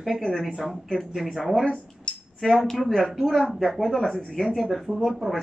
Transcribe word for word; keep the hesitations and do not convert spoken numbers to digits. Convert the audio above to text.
De mis, de mis amores sea un club de altura de acuerdo a las exigencias del fútbol profesional.